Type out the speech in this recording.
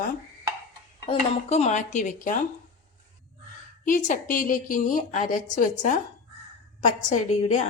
അത് നമുക്ക് മാറ്റി വെക്കാം. ഈ ചട്ടിയിലേക്ക് ഇനി അരച്ചു വെച്ച പച്ചടിയുടെ